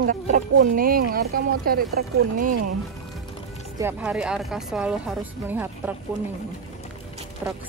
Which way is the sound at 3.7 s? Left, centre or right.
Centre.